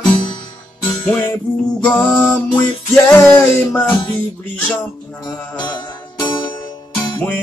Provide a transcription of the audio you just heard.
Mwen bougan, mwen fyè e m ap viv li jan pa. Mwen.